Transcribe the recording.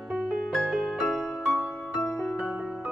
(no speech)